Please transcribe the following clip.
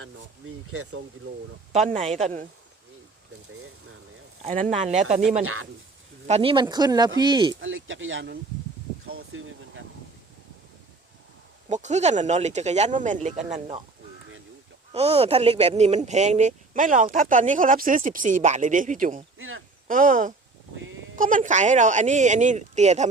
เนาะมีแค่2 กิโลเนาะ ตอนไหนตอน นี่ตั้งแต่นานแล้ว ไอ้นั้นนานแล้วตอนนี้มันขึ้นแล้วพี่ อันเล็กจักรยานนั้นเขาซื้อไม่เหมือนกัน บอกคือกันน่ะเนาะเหล็กจักรยานว่าแม่นเหล็กอันนั้นเนาะ เออแมนอยู่จอก เออถ้าเหล็กแบบนี้มันแพงดิไม่หรอกถ้าตอนนี้เขารับซื้อ14 บาทเลยดิพี่จุ๋ม นี่นะ เออ ก็มันขายให้เรา อันนี้เตี่ยทำ